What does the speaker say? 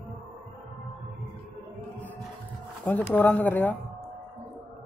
कौन से प्रोग्राम से कर रहे हो आप?